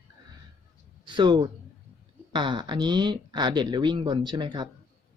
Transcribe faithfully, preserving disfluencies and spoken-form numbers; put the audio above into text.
สูตร อ่า อันนี้อ่าเด่นหรือวิ่งบนใช่ไหมครับ